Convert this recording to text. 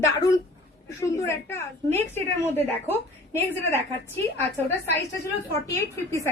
দারুণ সুন্দর একটা। নেক্সট এটার মধ্যে দেখো, নেক্সট যেটা দেখাচ্ছি, আচ্ছা, ওটার সাইজটা ছিল 48-50।